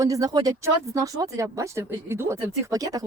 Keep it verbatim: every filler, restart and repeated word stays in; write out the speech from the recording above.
Вони знаходять чорт зна що це, я, бачите, йду, це в цих пакетах.